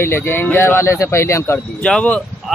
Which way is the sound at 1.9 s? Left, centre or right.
Centre.